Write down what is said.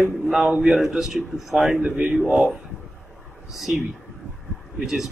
Now we are interested to find the value of CV, which is